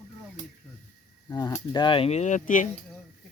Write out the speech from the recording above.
हां, डाळिंबी ते.